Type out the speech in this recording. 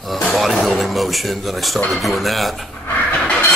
bodybuilding motions, and I started doing that.